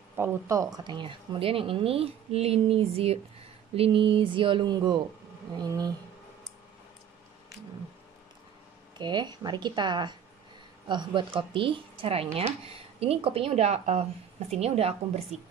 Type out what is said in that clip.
Poluto katanya. Kemudian yang ini Linizio Lungo. Nah, ini. Oke, mari kita buat kopi. Caranya, ini kopinya udah mesinnya udah aku bersihkan.